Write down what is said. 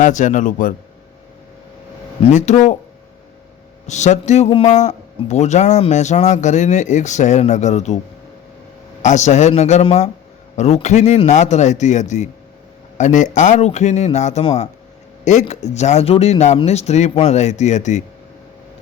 આ ચેનલ ઉપર. મિત્રો, સતયુગમાં ભોજાણા મહેસાણા કરીને એક શહેર નગર હતું. આ શહેર નગરમાં રૂખીની નાત રહેતી હતી અને આ રૂખીની નાતમાં એક જાજુડી નામની સ્ત્રી પણ રહેતી હતી.